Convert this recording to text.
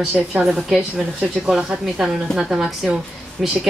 שאפשר לבקש, ואני חושבת שכל אחת מאיתנו נתנה את המקסימום. מי שכן.